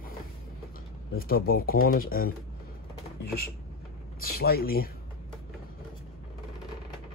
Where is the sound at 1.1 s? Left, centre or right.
Left.